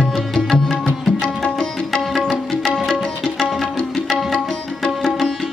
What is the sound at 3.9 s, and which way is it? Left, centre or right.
Music, centre.